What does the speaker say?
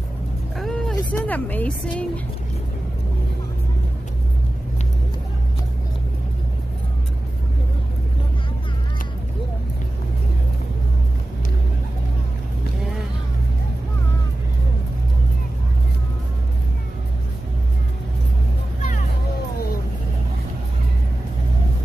Oh, isn't it amazing? Yeah.